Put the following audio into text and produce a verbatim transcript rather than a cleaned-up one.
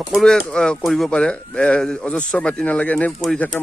সকলোৱে কৰিব পাৰে, অজস্ৰ মাটি নালাগে, এনেই পৰি থকা।